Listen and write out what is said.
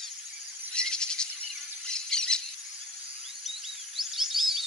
(no speech)